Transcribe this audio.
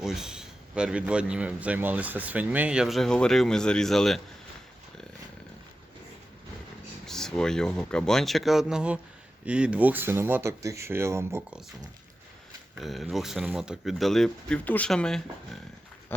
Ось перві 2 дні ми займалися свиньми, я вже говорив, ми зарізали свого кабанчика одного і двох свиноматок, тих, що я вам показував. Двох свиноматок віддали півтушами.